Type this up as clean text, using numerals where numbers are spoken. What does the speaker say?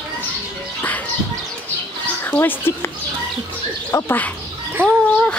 Хвостик. Опа. О!